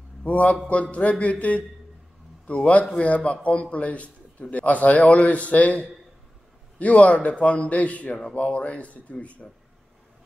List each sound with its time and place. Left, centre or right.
0.2 s a man's voice: left